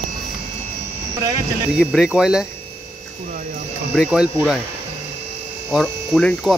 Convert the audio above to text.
तो ये brake oil है, ब्रेक ऑयल पूरा है। और कूलेंट को।